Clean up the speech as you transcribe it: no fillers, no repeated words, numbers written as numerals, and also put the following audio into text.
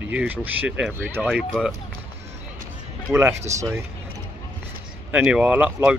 The usual shit every day, but we'll have to see. Anyway, I'll upload.